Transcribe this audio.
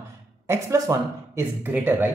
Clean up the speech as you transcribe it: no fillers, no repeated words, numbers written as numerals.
X plus 1 is greater, right?